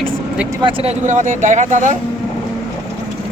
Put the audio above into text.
দেখতে পাচ্ছেন এই আমাদের ড্রাইভার দাদা।